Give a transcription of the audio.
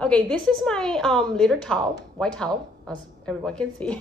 Okay, this is my little towel, white towel, as everyone can see.